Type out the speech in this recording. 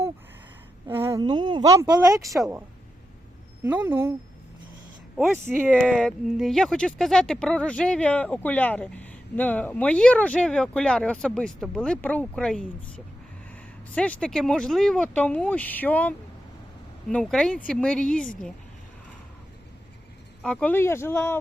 Ну, вам полегшало? Ну-ну. Ось я хочу сказати про рожеві окуляри. Ну, мої рожеві окуляри особисто були про українців. Все ж таки, можливо, тому що, ну, українці ми різні. А коли я жила